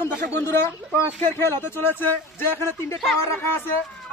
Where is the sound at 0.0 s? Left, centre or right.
Left.